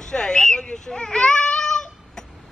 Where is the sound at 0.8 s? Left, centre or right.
Left.